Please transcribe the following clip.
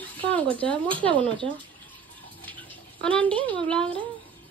କ'ଣ କରୁଛ? ମସଲା ବନଉଛ? ଅନାନ ଟିକେ ମୋ ବ୍ଲଗ୍ରେ।